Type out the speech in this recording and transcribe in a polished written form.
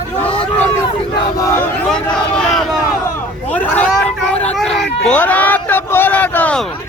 പോരാട്ടം, പോരാട്ടം.